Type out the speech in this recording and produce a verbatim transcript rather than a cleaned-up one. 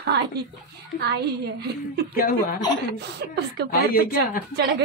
आई आई है। क्या हुआ? उसको पैर पे क्या चढ़।